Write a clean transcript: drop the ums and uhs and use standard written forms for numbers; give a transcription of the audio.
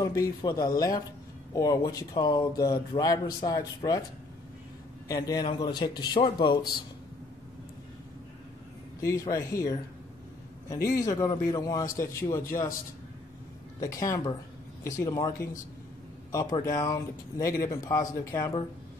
Going to be for the left, or what you call the driver's side strut. And then I'm going to take the short bolts, these right here, and these are going to be the ones that you adjust the camber. You can see the markings, up or down, negative and positive camber.